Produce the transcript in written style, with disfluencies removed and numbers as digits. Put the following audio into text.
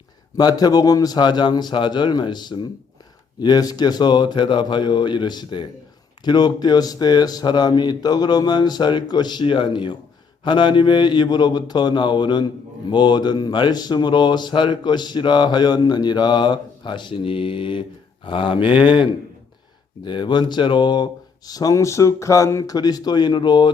마태복음 4장 4절 말씀. 예수께서 대답하여 이르시되 기록되었으되 사람이 떡으로만 살 것이 아니요 하나님의 입으로부터 나오는 모든 말씀으로 살 것이라 하였느니라 하시니. 아멘. 네 번째로 성숙한 그리스도인으로.